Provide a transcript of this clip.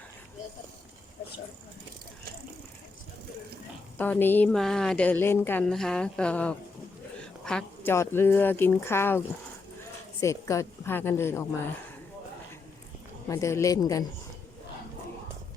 ตอนนี้มาเดินเล่นกันนะคะ ก็ พักจอดเรือกินข้าว เสร็จก็พากันเดินออกมา มาเดินเล่นกัน